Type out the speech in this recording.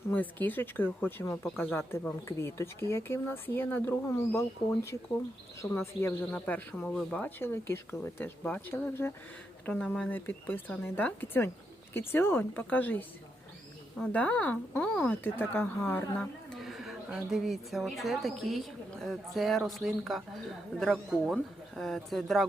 Ми з кішечкою хочемо показати вам квіточки, які в нас є на другому балкончику. Що в нас є вже на першому, ви бачили, кішку ви теж бачили вже, хто на мене підписаний, да? Кицюнь, кицюнь, покажись. О, да? О, ти така гарна. Дивіться, оце такий, це рослинка дракон, це.